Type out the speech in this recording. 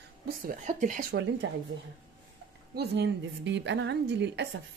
بصي بقى، حطي الحشوه اللي انت عايزاها، جوز هند، زبيب. أنا عندي للأسف.